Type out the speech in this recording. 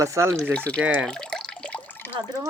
চাল ভিজাইছো কেন? ভাদ্র।